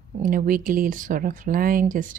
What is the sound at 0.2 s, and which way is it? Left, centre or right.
Speech, right.